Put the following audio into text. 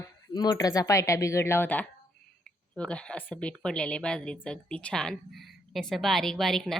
मोटरचा पायटा बिघडला होता. बघा, असं पीठ पडलेलं आहे बाजरीचं, अगदी छान असं बारीक बारीक ना.